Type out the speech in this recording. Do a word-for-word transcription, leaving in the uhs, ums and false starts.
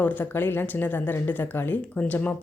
ஒரு தக்காளி, இல்லைன்னா சின்னதாக இருந்தால் ரெண்டு தக்காளி, கொஞ்சமாக.